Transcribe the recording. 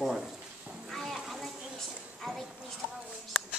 Fun. I like Star Wars.